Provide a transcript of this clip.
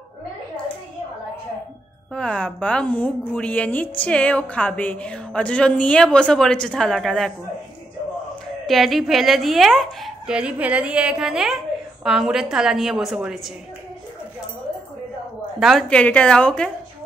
বাবা মুখ ঘুরিয়ে নিচ্ছে, ও খাবে, অথচ নিয়ে বসে পড়েছে থালাটা। দেখো টেডি ফেলে দিয়ে এখানে আঙুরের থালা নিয়ে বসে পড়েছে। দাও টেডিটা দাও ওকে।